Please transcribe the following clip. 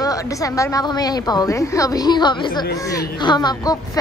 दिसंबर में आप हमें यहीं पाओगे। अभी वापस हम आपको।